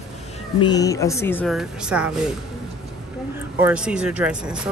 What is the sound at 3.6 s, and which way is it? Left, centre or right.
Speech, centre.